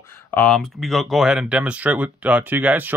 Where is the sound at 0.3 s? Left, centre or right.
Centre.